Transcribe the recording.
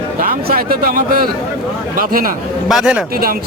দাম চাইতে তো আমাদের বাধে না। বাধে না। দাম।